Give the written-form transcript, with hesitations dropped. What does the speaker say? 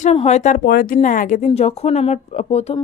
হয় তার পরের দিন না আগের দিন যখন আমার প্রথম।